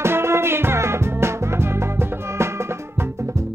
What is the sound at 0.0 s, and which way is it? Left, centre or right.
Music, right.